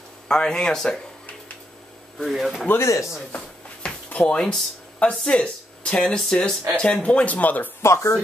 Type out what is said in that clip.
All right, hang on a sec. Look at this. Points, assists. 10 assists, 10 points, motherfucker.